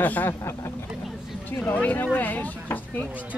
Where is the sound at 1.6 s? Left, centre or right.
Left.